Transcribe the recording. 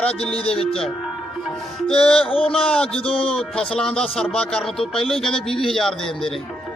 دلی دے وچ، تے اوہ نا جدوں فصلاں دا سروے کرن توں پہلاں ہی کہندے 20-20 ہزار دے دیندے نیں۔